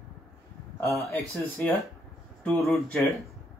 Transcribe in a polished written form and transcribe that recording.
X is here 2 root z.